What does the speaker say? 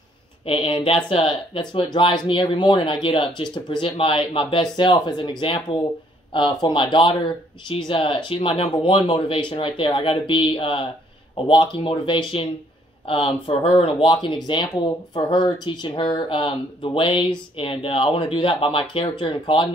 And that's what drives me every morning. I get up just to present my best self as an example for my daughter. She's my number one motivation right there. I got to be a walking motivation for her and a walking example for her, teaching her the ways. And I want to do that by my character and conduct.